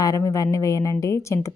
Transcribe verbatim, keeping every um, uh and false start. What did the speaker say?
కారం ఇవన్నీ వేయనండి. చింత.